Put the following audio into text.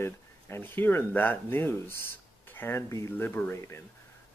And hearing that news can be liberating.